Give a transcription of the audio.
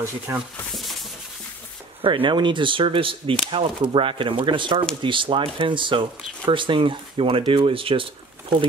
As you can. All right, now we need to service the caliper bracket, and we're going to start with these slide pins. So first thing you want to do is just pull